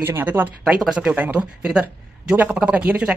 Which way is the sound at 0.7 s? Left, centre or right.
Centre.